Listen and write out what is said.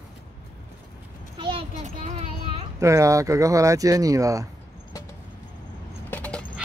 还有哥哥回来。对啊，哥哥回来接你了。